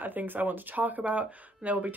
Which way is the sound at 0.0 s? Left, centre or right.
Right.